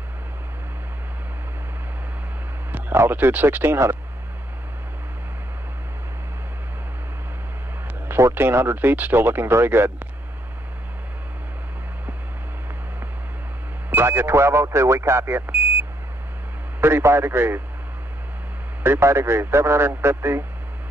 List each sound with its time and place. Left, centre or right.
2.7 s speech: right
8.1 s speech: right
13.8 s speech: right
16.8 s speech: right
18.8 s speech: right